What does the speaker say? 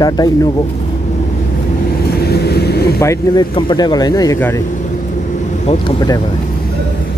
Tata Innova बैठने में comfortable है ना ये गाड़ी, बहुत कंफर्टेबल है।